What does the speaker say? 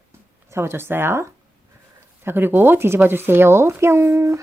접어줬어요. 자, 그리고 뒤집어 주세요. 뿅.